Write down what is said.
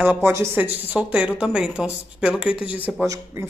Ela pode ser de solteiro também. Então, pelo que eu entendi, você pode